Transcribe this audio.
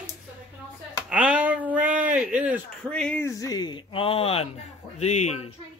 All right, it is crazy on the